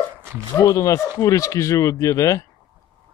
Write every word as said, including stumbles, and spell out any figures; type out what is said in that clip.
Вот у нас курочки живут где, да?